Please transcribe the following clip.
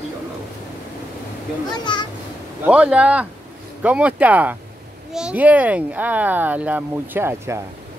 Hola. Hola. ¿Cómo está? Bien. Bien. Ah, la muchacha.